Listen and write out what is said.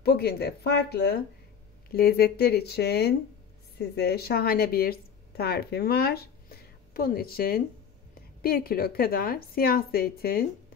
Bugün de farklı lezzetler için size şahane bir tarifim var. Bunun için 1 kilo kadar siyah zeytin.